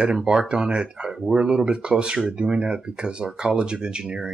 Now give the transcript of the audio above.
Embarked on it. We're a little bit closer to doing that because our College of Engineering.